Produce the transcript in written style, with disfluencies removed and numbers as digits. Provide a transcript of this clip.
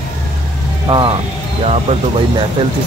हाँ, यहाँ पर तो भाई महफिल थी।